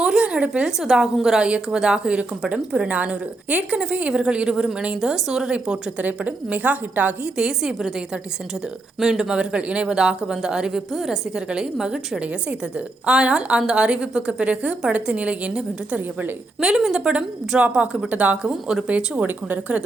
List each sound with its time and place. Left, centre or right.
0.0 s a sound: right
0.8 s speech: centre
1.4 s a woman's voice: centre
6.0 s a woman's voice: right
7.3 s speech: centre
9.0 s a woman's voice: centre
11.3 s a woman's voice: centre
16.6 s a woman's voice: centre; by 18.3 s right
18.4 s speech: centre
18.9 s a woman's voice: right